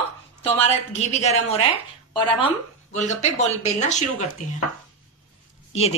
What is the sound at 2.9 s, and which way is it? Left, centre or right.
Speech, centre.